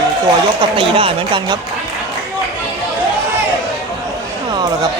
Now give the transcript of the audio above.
ตัวยกก็ตีได้เหมือนกันครับ เอาละครับ